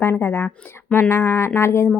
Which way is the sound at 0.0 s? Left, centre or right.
Left.